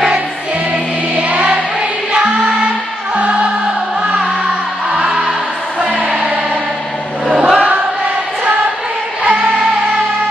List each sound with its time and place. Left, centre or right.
1.1 s music: right
4.9 s music: centre
7.2 s choir: centre